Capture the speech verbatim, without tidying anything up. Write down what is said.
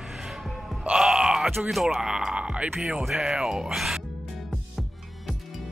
啊，終於到啦！A P A Hotel。